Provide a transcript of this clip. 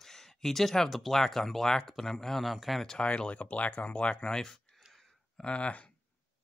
He did have the black on black, but I don't know, I'm kind of tired of like a black on black knife.